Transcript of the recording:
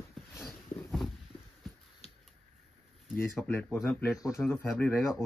ये इसका plate portion, plate portion जो फैब्रिक रहेगा।